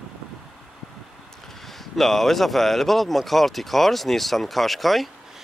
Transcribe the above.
Now is available at McCarthy Cars Nissan Qashqai.